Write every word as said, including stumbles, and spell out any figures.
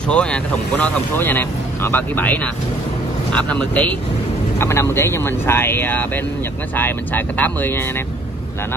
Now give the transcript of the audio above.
Số nha, cái thùng của nó thông số nha anh em. Ba ký bảy nè, áp năm mươi ký, áp năm mươi ký nhưng mình xài bên Nhật nó xài, mình xài cái tám mươi nha anh em, là nó.